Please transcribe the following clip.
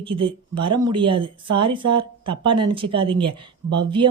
வர முடியாது. Sorry sir, தப்பா நினச்சிக்காதீங்க. பவ்ய.